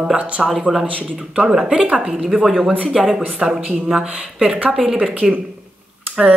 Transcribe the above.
Bracciali, collane, c'è di tutto. Allora, per i capelli vi voglio consigliare questa routine per capelli perché